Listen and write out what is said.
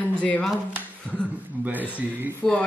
Piangeva. Beh, sì. Fuori.